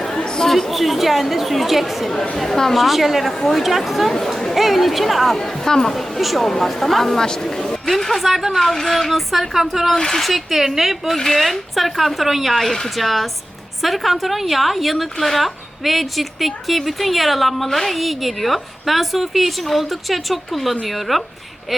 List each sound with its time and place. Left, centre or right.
0.1 s chatter: centre
0.7 s a woman's voice: centre
2.7 s a woman's voice: centre
4.5 s speech: centre
5.5 s a woman's voice: centre
5.9 s a woman's voice: centre
8.3 s speech: centre
8.5 s speech: centre
9.9 s a woman's voice: centre